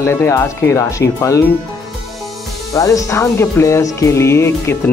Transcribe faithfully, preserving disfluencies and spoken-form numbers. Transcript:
लेते हैं आज के राशिफल राजस्थान के प्लेयर्स के लिए कितने।